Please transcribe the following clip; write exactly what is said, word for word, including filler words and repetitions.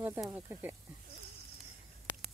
పోతా పక్కకి.